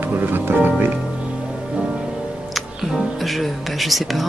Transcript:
Pour le 29 avril? Je sais pas.